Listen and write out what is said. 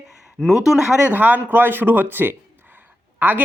নতুন হারে ধান ক্রয় শুরু হচ্ছে। আগে।